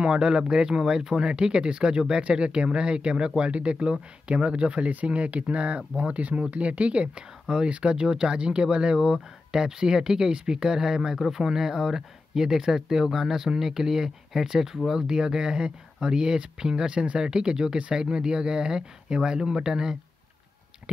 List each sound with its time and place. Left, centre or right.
0.0 s speech: centre
7.4 s speech: centre